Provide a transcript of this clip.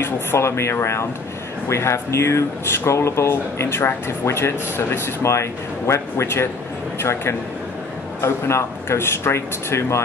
Will follow me around. We have new scrollable interactive widgets. So this is my web widget, which I can open up, go straight to my